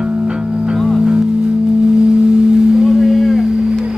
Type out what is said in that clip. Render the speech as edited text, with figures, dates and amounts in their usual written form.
Over here.